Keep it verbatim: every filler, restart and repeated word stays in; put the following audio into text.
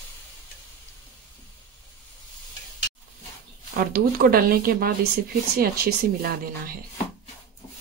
और दूध को डालने के बाद इसे फिर से अच्छे से मिला देना है।